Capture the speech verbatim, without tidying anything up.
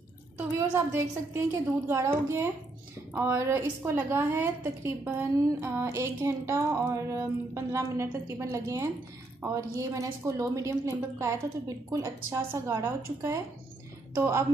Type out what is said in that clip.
तो व्यूअर्स, आप देख सकते हैं कि दूध गाढ़ा हो गया है और इसको लगा है तकरीबन एक घंटा और पंद्रह मिनट तकरीबन लगे हैं। और ये मैंने इसको लो मीडियम फ्लेम पर पकाया था तो बिल्कुल अच्छा सा गाढ़ा हो चुका है। तो अब।